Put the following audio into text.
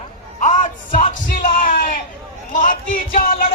आज साक्षीला आहे मातीच्या.